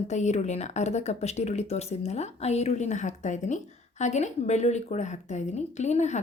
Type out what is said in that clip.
ಅಂತ ಈರುಳ್ಳಿನ ಅರ್ಧ ಕಪ್ಪಷ್ಟು ಈರುಳ್ಳಿ ತೋರಿಸಿದ್ನಲ್ಲ, ಆ ಈರುಳ್ಳಿನ ಹಾಕ್ತಾಯಿದ್ದೀನಿ. ಹಾಗೆಯೇ ಬೆಳ್ಳುಳ್ಳಿ ಕೂಡ ಹಾಕ್ತಾಯಿದ್ದೀನಿ. ಕ್ಲೀನಾಗಿ.